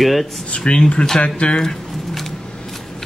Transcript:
Good. Screen protector.